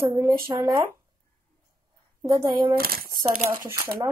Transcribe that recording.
To wymieszane. Dodajemy sodę oczyszczoną.